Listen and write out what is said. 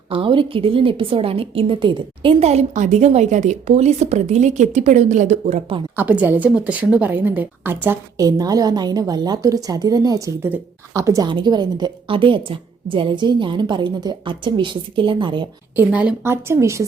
ആ ഒരു കിടിലൻ എപ്പിസോഡാണ് ഇന്നത്തേത്. എന്തായാലും അധികം വൈകാതെ പോലീസ് പ്രതിയിലേക്ക് എത്തിപ്പെടുമെന്നുള്ളത് ഉറപ്പാണ്. അപ്പൊ ജലജ മുത്തശ്ശനോട് പറയുന്നുണ്ട്, അച്ഛ എന്നാലും ആ നയന വല്ലാത്തൊരു ചതി തന്നെയാ ചെയ്തത്. അപ്പൊ ജാനകി പറയുന്നുണ്ട്, അതെ അച്ഛ, ജലജയും ഞാനും പറയുന്നത് അച്ഛൻ വിശ്വസിക്കില്ലെന്നറിയാം. എന്നാലും അച്ഛൻ